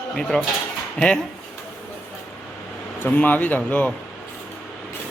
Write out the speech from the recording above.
મિત્રો, હે જમવા આવી જાવ જો.